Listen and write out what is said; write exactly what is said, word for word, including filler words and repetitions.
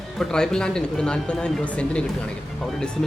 ഇപ്പോൾ ട്രൈബൽ ലാൻഡിന് ഒരു നാൽപ്പതിനായിരം രൂപ സെൻറ്റിന് കിട്ടുകയാണെങ്കിൽ അവർ ഡെസിമൽ.